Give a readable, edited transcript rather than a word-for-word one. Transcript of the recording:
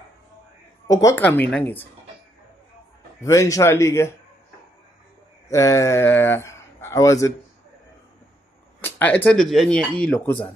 Ugoqa mina ngithi. Eventually ke I attended enye ilokhuzana.